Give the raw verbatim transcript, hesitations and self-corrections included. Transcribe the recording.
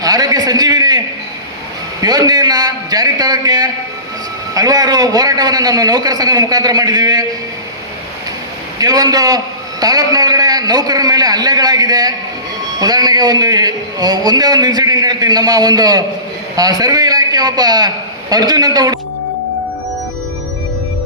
ಆರೋಗ್ಯ ಸಂಜೀವಿನಿ ಯೋಜನೆಯನ್ನು ಜಾರಿ ತರೋಕ್ಕೆ ಹಲವಾರು ಹೋರಾಟವನ್ನು ನಮ್ಮ ನೌಕರ ಸಂಘದ ಮುಖಾಂತರ ಮಾಡಿದ್ದೀವಿ. ಕೆಲವೊಂದು ತಾಲೂಕಿನೊಳಗಡೆ ನೌಕರರ ಮೇಲೆ ಹಲ್ಲೆಗಳಾಗಿದೆ. ಉದಾಹರಣೆಗೆ ಒಂದು ಒಂದೇ ಒಂದು ಇನ್ಸಿಡೆಂಟ್ ಹೇಳ್ತೀನಿ. ನಮ್ಮ ಒಂದು ಆ, ಸರ್ವೆ ಇಲಾಖೆ ಒಬ್ಬ ಅರ್ಜುನ್ ಅಂತ ಹುಡುಗ.